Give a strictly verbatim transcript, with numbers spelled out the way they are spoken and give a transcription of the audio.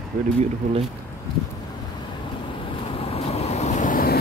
Very beautiful lake.